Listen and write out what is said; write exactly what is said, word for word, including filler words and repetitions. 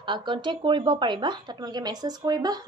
Contact কৰিব পাৰিবা। তাত তোমালোকে মেছেজ কৰিবা।